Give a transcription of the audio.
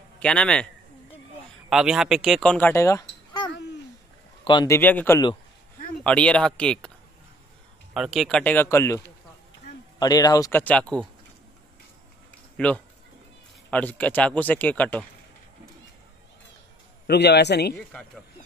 क्या नाम है? अब यहाँ पे केक कौन काटेगा? कौन, दिव्या के कल्लू? और ये रहा केक, और केक काटेगा कल्लू। और ये रहा उसका चाकू, लो, और चाकू से केक काटो। रुक जाओ, ऐसा नहीं।